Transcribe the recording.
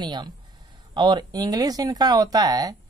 नियम। और इंग्लिश इनका होता है।